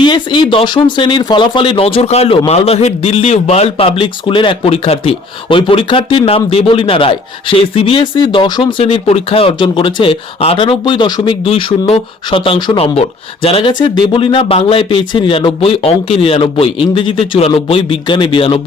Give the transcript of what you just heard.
CBSE দশম শ্রেণীর ফলাফলে নজর কাড়ল মালদহের দিল্লি ওয়ার্ল্ড পাবলিক স্কুলের এক পরীক্ষার্থী। ওই পরীক্ষার্থীর নাম দেবলীনা রায়। সে সিবিএসই দশম শ্রেণীর পরীক্ষায় অর্জন করেছে 98.20% নম্বর। জানা গেছে, দেবলীনা বাংলায় পেয়েছে 99, অঙ্কে 99, ইংরেজিতে 94, বিজ্ঞানে 92।